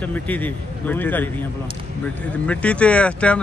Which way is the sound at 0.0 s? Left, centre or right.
Centre.